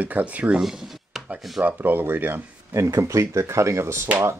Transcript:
Cut through, I can drop it all the way down and complete the cutting of the slot.